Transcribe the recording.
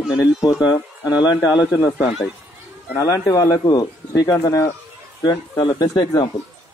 నేను వెళ్ళిపోతా అని అలాంటి ఆలోచనలు వస్తూ ఉంటాయి. కానీ అలాంటి వాళ్ళకు శ్రీకాంత్ అనే స్టూడెంట్ చాలా బెస్ట్ ఎగ్జాంపుల్.